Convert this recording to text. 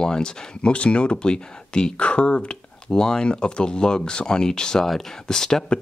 Lines, most notably the curved line of the lugs on each side. The step